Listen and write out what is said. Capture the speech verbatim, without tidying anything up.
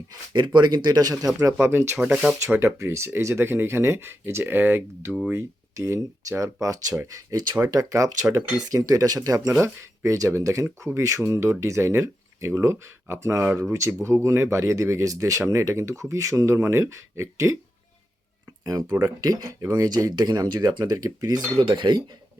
এরপরে কিন্তু এটার সাথে আপনারা পাবেন ছয়টা কাপ, ছয়টা পিস। এই যে দেখেন এখানে এই যে এক দুই তিন চার পাঁচ ছয়, এই ছয়টা কাপ ছয়টা পিস কিন্তু এটার সাথে আপনারা পেয়ে যাবেন। দেখেন খুবই সুন্দর ডিজাইনের, এগুলো আপনার রুচি বহুগুণে বাড়িয়ে দিবে গেস্টদের সামনে। এটা কিন্তু খুবই সুন্দর মানের একটি প্রোডাক্টটি। এবং এই যে দেখেন, আমি যদি আপনাদেরকে পিসগুলো দেখাই।